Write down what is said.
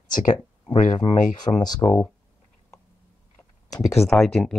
to get rid of me from the school because they didn't